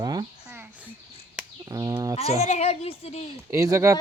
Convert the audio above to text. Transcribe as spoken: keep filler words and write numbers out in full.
হ্যাঁ? হ্যাঁ। আচ্ছা, হেড মিস্ত্রি। এই জায়গা।